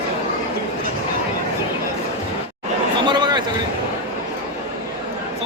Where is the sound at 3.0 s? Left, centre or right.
Centre.